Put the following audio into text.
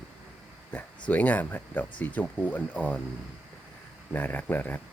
นะสวยงามฮะดอกสีชมพูอ่อนๆ น่ารักน่ารัก